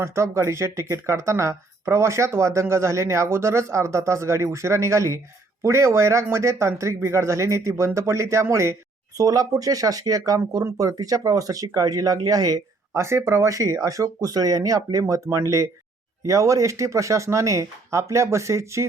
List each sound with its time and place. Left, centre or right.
0.0 s speech: right
9.1 s speech: right
13.0 s speech: right
15.0 s speech: right